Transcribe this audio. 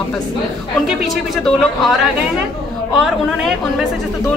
वापस। उनके पीछे पीछे दो लोग और आ गए हैं और उन्होंने उनमें से जैसे दो।